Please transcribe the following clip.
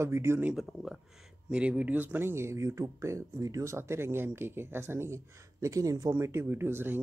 Video नहीं बनाऊंगा। मेरे वीडियोस बनेंगे यूट्यूब पे, वीडियोस आते रहेंगे एमके के, ऐसा नहीं है, लेकिन इन्फॉर्मेटिव वीडियोस रहेंगे।